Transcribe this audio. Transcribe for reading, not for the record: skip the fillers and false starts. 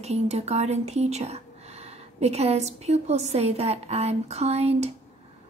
Kindergarten teacher because people say that I'm kind.